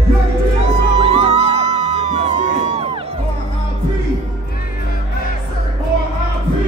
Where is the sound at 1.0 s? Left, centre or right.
Centre.